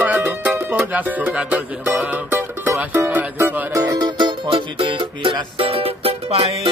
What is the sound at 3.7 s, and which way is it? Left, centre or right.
Music, right.